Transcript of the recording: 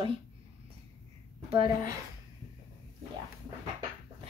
But, yeah.